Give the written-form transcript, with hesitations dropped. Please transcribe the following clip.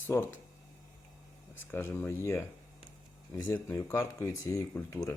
Сорт, скажімо, є візитною карткою цієї культури.